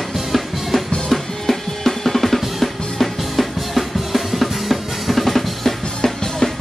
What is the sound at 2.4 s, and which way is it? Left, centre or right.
Music, centre.